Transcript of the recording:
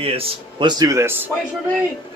Is. Let's do this. Wait for me!